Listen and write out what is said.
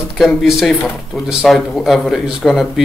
It can be safer to decide whoever is going to be.